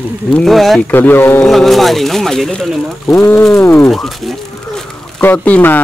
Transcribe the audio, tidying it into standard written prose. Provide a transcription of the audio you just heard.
Chỉ cơ liêu. Có tí mà.